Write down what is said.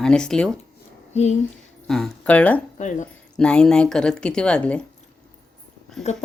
आणि स्लीव? ही. हां, कळलं? कळलं. नाही नाही करत किती वाजले? गप्प.